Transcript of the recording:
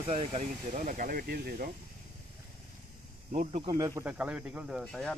விவசாய கருவிகள் செய்கிறோம், இல்லை களைவெட்டியும் செய்கிறோம். 100க்கும் மேற்பட்ட களைவெட்டிகள் தயார்.